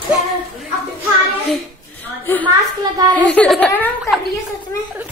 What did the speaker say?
अब खा रहे हैं, मास्क लगा रहे हैं, लग रहा है ना वो कर रही है सच में।